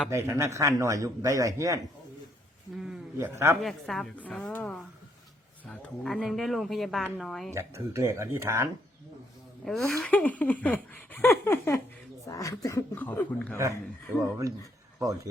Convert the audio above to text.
ได้ธนาคารน้อยอยู่ได้ไว้เฮียน อืม เรียกทรัพย์ เรียกทรัพย์อ๋อ สาธุ อันหนึงได้โรงพยาบาลน้อย อยากถือเลขอธิษฐาน เออ สาธุ ขอบคุณครับ แต่ว่ามันบ่